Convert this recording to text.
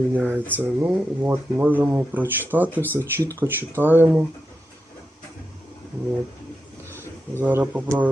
Рівняється. Ну, от, можемо прочитати, все чітко читаємо. От. Зараз попробуємо.